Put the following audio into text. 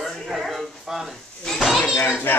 Go find him. Downtown.